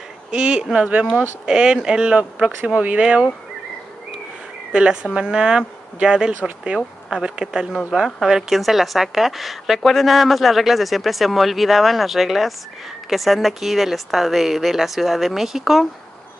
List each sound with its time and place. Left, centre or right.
0.3 s speech: centre
5.1 s a woman's voice: centre